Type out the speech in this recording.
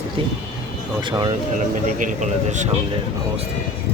এবং মেডিকেল কলেজের সামনের অবস্থা।